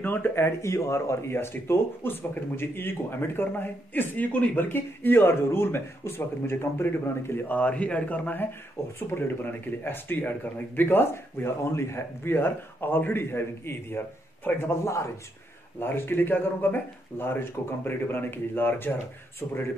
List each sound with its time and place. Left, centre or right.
0.0 s speech: left
8.8 s speech: left
19.4 s speech: left